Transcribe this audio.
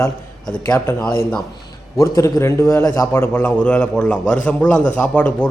அது கேப்டன் ஆலயம்தான். ஒருத்தருக்கு 2 வேளை சாப்பாடு போடலாம், ஒரு வேளை போடலாம். வருஷம் ஃபுல்லாக அந்த சாப்பாடு.